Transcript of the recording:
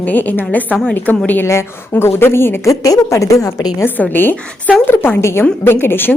என்னால சமாளிக்க முடியல, உங்க உதவி எனக்கு தேவைப்படுது அப்படின்னு சொல்லி சவுந்தரபாண்டியும் வெங்கடேஷும்.